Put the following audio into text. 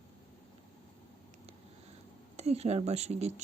Tekrar başa geç.